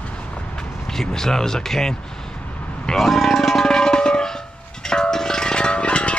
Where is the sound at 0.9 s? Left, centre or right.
Centre.